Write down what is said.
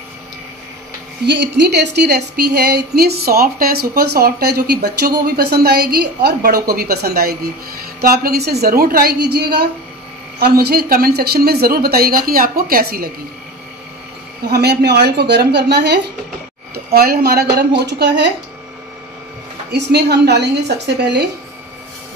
ये इतनी tasty recipe है, इतनी सॉफ्ट है, सुपर सॉफ्ट है, जो कि बच्चों को भी पसंद आएगी और बड़ों को भी पसंद आएगी। तो आप लोग इसे ज़रूर ट्राई कीजिएगा और मुझे कमेंट सेक्शन में ज़रूर बताइएगा कि आपको कैसी लगी। तो हमें अपने ऑयल को गर्म करना है। तो ऑयल हमारा गर्म हो चुका है। इसमें हम डालेंगे सबसे पहले।